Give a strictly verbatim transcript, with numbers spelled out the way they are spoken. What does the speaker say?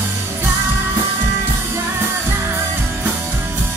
Die, die, die.